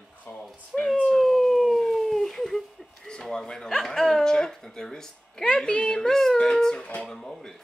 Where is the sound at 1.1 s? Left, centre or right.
Centre.